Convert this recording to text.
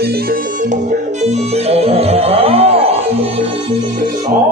(no speech)